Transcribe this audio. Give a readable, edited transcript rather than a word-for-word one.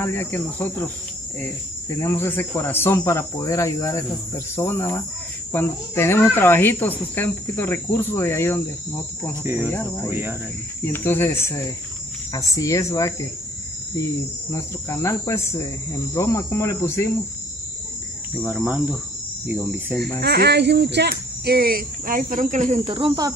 Ya que nosotros tenemos ese corazón para poder ayudar a esas personas, ¿va? Cuando tenemos trabajitos, pues cae un poquito de recursos de ahí donde nosotros podemos apoyar, ¿va? Apoyar ahí. Y entonces, así es, ¿va? Que y nuestro canal, pues, en broma, ¿cómo le pusimos? Don Armando y don Vicente. Ay, sí, mucha, ay, perdón que les interrumpa.